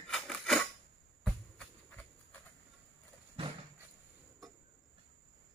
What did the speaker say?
(no speech)